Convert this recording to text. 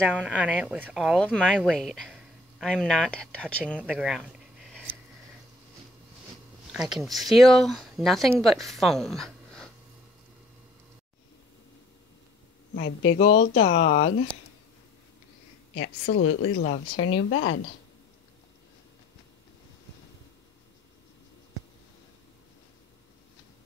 Down on it with all of my weight. I'm not touching the ground. I can feel nothing but foam. My big old dog absolutely loves her new bed.